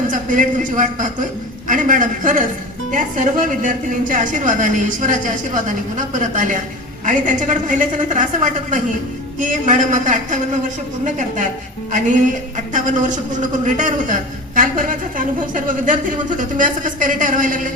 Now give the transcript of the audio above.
तुमचा पिरियड तुमची वाट पाहतोय. आणि मॅडम खरंच त्या सर्व विद्यार्थिनींच्या आशीर्वादाने, ईश्वराच्या आशीर्वादाने पुन्हा परत आल्या. आणि त्यांच्याकडे पाहिल्याच्या नंतर असं वाटत नाही की मॅडम आता 58 वर्ष पूर्ण करतात आणि 58 वर्ष पूर्ण करून रिटायर होतात. काल परवाचाच अनुभव, सर्व विद्यार्थिनी म्हणत होते, तुम्ही असं कसं काय रिटायर व्हायला लागले?